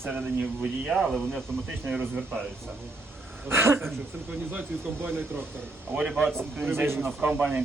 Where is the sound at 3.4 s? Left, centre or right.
Right.